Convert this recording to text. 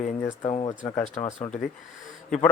ఏం చేస్తాము, వచ్చిన కష్టం వస్తుంటుంది. ఇప్పుడు.